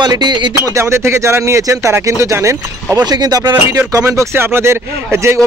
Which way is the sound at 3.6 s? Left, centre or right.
Right.